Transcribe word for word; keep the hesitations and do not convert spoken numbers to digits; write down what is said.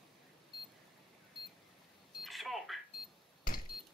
Smoke.